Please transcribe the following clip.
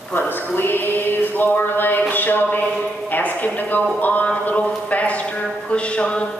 Come on, squeeze lower leg, Shelby. Ask him to go on a little faster, push on.